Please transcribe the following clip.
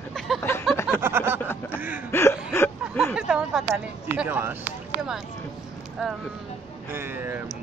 Estamos fatales. ¿Y qué más? ¿Qué más?